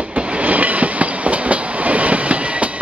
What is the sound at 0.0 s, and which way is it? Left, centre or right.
Train, right.